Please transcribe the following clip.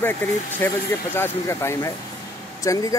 करीब 6:50 का टाइम है। चंडीगढ़।